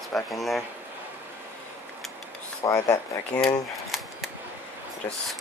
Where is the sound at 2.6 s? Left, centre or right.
Left.